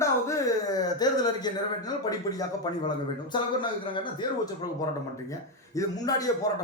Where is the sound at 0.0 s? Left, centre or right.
Centre.